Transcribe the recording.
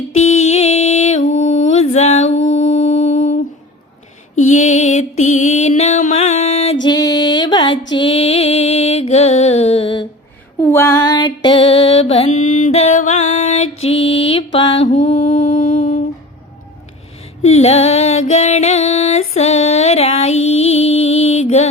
येऊ जाऊ, येतीन माझे भाचे ग, वाट बंधवाची पाहू. लगण सराई ग.